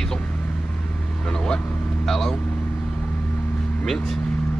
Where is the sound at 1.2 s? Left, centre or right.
Centre.